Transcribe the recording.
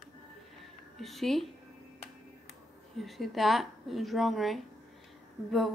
You see? You see that? It was wrong, right? But